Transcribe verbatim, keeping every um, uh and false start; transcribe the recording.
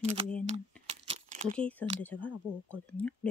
그리고 얘는 두 개 있었는데 제가 하나 먹었거든요.